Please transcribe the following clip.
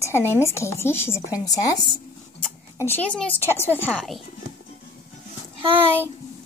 Her name is Katie, she's a princess, and she is new to Chatsworth High. Hi.